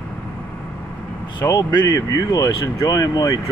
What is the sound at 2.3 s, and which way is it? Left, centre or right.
Speech, left.